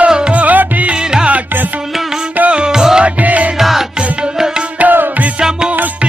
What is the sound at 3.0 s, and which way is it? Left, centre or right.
Music, right.